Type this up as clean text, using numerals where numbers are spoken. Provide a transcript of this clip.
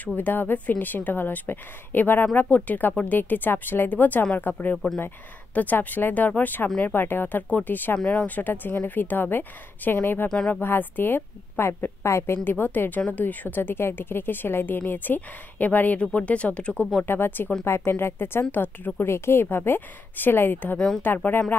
সুবিধা হবে, ফিনিশিংটা ভালো আসবে। এবার আমরা পট্টির কাপড় দিয়ে একটি চাপ সেলাই দিব, জামার কাপড়ের উপর নয়। তো চাপ সেলাই দেওয়ার পর সামনের পার্টে অর্থাৎ কোটির সামনের অংশটা যেখানে ফিতে হবে সেখানে এইভাবে আমরা ভাঁজ দিয়ে পাইপেন দিব। তো এর জন্য দুই সোজা দিকে একদিকে রেখে সেলাই দিয়ে নিয়েছি। এবার এর উপর দিয়ে যতটুকু মোটা বা চিকন পাইপেন রাখতে চান ততটুকু রেখে এইভাবে সেলাই দিতে হবে এবং তারপরে আমরা